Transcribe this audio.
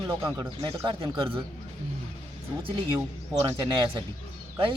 लोकांकडं, नाही तर काढते ना कर्ज, उचली घेऊ पोरांच्या न्यायासाठी. काही.